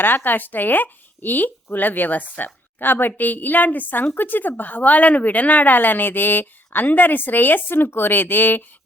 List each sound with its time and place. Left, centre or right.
0.0 s speech: left